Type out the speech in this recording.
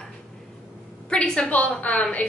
Pretty simple. If